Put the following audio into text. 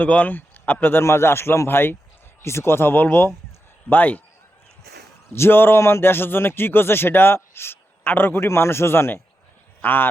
বন্ধুগণ, আপনাদের মাঝে আসলাম ভাই, কিছু কথা বলবো। ভাই, জিয়াউর রহমান দেশের জন্য কী করছে সেটা 18 কোটি মানুষও জানে। আর।